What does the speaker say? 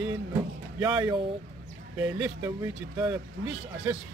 نو بیا یو بیلیف ته ووایي چې ته پولیس اسس.